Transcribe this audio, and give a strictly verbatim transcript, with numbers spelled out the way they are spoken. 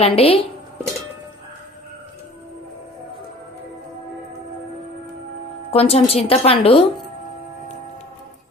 అండి. కొంచెం చింతపండు.